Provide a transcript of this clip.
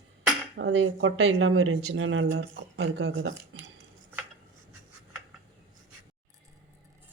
அது கொட்டை இல்லாமல் இருந்துச்சுன்னா நல்லாயிருக்கும், அதுக்காக தான்.